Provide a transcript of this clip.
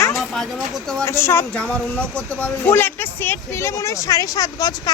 জামা পায়জামা করতে পারবেন, সব জামার ওড়নাও করতে পারবেন। ফুল একটা সেট নিলে মনে হয় 7.5 গজ।